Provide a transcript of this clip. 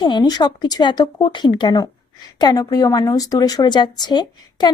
সবকিছু এত কঠিন কেন? কেন প্রিয় মানুষ দূরে সরে যাচ্ছে? কেন?